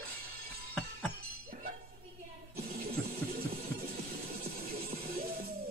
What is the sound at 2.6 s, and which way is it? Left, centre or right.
Music, right.